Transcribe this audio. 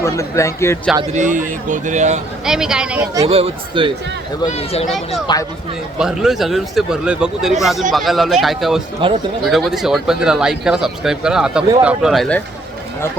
भरलं ब्लँकेट, चादरी, गोदऱ्या. नाही, मी काय नाही घेत. हे बघ, हे बघ दिसतोय. हे बघ, याच्याकडे पण एक पाय पुसणे भरलोय, सगळे नुसते भरलोय. बघू, तरी पण अजून बघायला लावलंय काय काय वस्तू. व्हिडिओमध्ये शेवटपर्यंत लाईक करा, सबस्क्राईब करा. आता फक्त आपलं राहिलंय.